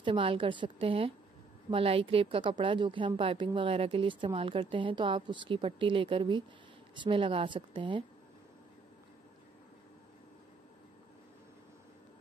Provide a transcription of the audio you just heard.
इस्तेमाल कर सकते हैं। मलाई क्रेप का कपड़ा जो कि हम पाइपिंग वगैरह के लिए इस्तेमाल करते हैं, तो आप उसकी पट्टी लेकर भी इसमें लगा सकते हैं।